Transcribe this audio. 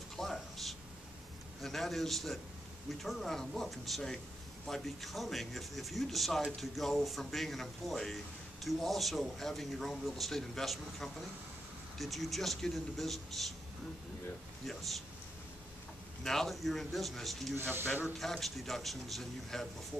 Class. And that is that we turn around and look and say, by becoming, if you decide to go from being an employee to also having your own real estate investment company, did you just get into business? Yeah. Yes. Now that you're in business, do you have better tax deductions than you had before?